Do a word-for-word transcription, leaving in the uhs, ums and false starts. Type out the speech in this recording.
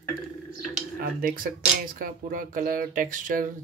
आप देख सकते हैं इसका पूरा कलर, टेक्सचर।